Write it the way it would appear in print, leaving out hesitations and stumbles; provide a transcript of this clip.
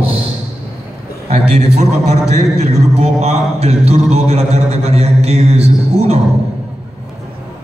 A quienes forman parte del grupo A del turno de la tarde Marianquis 1.